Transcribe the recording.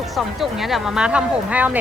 สองจุกเนี้ยเดี๋ยวมาม่าทำผมให้ออมเล็ต